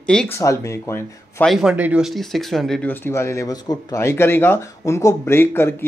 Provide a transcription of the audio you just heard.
एक साल में ये coin 500 USD 600 USD वाले लेवल्स को ट्राई करेगा, उनको ब्रेक